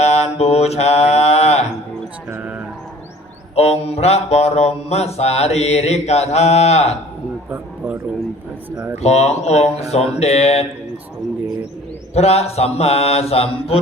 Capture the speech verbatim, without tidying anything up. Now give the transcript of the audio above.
การบูชา บูชา องค์พระบรมสารีริกธาตุ องค์พระบรมสารี ขององค์สมเด็จ องค์สมเด็จ พระสัมมาสัมพุท